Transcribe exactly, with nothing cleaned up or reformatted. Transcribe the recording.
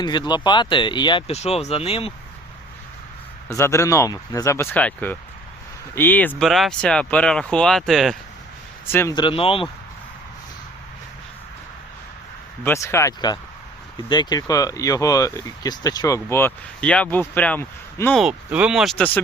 Від лопати, і я пішов за ним, за дрином, не за безхатькою. І збирався перерахувати цим дрином безхатька і декілька його кісточок, бо я був прям, ну, ви можете собі.